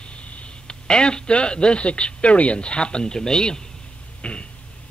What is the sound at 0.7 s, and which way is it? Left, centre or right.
Speech, left.